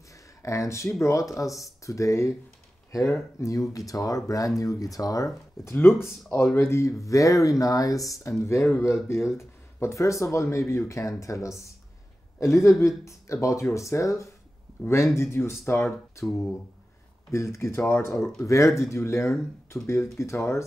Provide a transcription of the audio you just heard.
And she brought us today her new guitar, brand new guitar. It looks already very nice and very well built. But first of all, maybe you can tell us a little bit about yourself. When did you start to build guitars, or where did you learn to build guitars?